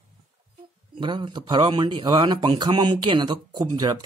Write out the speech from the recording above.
બરાબર? તો ફરવા માંડી. હવે આને પંખામાં મૂકીએ ને તો ખૂબ ઝડપથી.